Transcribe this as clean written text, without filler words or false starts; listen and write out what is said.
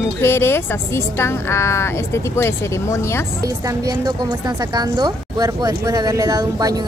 Mujeres asistan a este tipo de ceremonias. Ahí están viendo cómo están sacando el cuerpo después de haberle dado un baño en